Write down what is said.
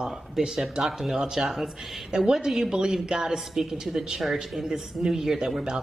Bishop Dr. Noel Jones. And what do you believe God is speaking to the church in this new year that we're about